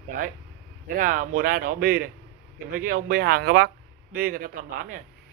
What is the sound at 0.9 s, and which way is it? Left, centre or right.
Speech, right.